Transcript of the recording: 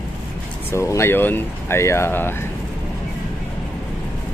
So ngayon ay